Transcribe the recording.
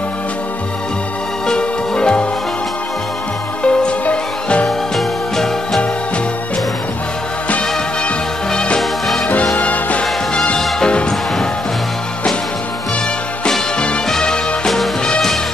(no speech)